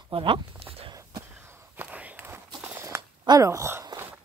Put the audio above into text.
Voilà. Alors.